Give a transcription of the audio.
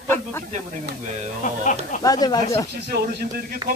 밟았기 때문에 그런 거예요. 맞아, 맞아. 87세 어르신들 이렇게.